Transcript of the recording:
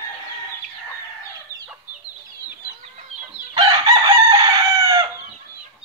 (no speech)